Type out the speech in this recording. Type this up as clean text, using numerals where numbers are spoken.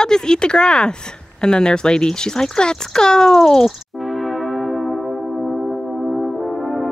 I'll just eat the grass. And then there's Lady. She's like, let's go.